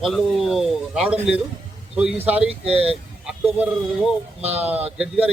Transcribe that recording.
వాళ్ళు రావడం లేదు. సో ఈసారి అక్టోబర్లో మా జడ్జి గారు.